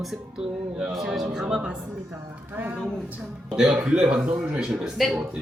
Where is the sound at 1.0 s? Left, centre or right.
Centre.